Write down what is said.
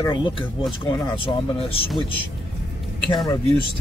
Better look at what's going on. So I'm going to switch camera views.